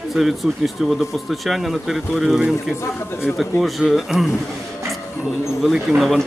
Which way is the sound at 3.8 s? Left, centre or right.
Centre.